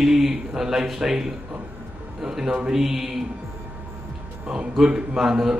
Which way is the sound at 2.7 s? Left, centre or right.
Centre.